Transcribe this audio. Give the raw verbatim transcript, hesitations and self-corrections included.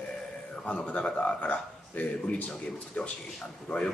ー、ファンの方々から、えー、ブリーチのゲーム作ってほしいなんてことはよ。